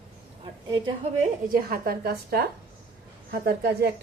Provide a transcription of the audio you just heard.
আর এটা হবে এই যে হাতার কাজটা, হাতার কাজে একটা।